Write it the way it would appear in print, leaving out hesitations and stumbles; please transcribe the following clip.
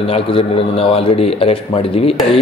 4 ಜನರನ್ನು ನಾವು already arrest ಮಾಡಿದ್ದೀವಿ.